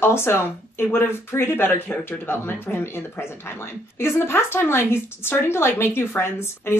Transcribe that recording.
Also, it would have created better character development for him in the present timeline. Because in the past timeline, he's starting to like make new friends and he's